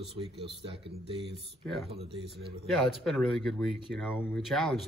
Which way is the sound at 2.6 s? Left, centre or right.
Centre.